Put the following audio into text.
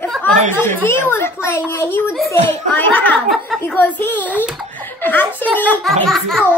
If RGT was playing it, he would say I have, because he actually in school.